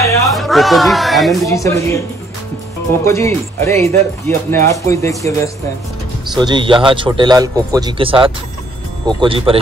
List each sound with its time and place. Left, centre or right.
0.0 s a woman's voice: centre
3.1 s speech: centre
6.3 s speech: centre